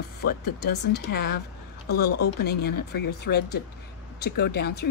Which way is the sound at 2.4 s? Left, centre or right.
Left.